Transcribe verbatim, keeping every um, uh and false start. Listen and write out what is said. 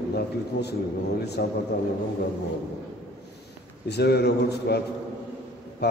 ნათლისმოსილი, რომელიც ამპარტავნებამ გადმოაგდო. ისევე როგორც ვთქვათ.